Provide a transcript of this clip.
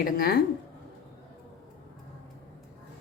இடுங்க.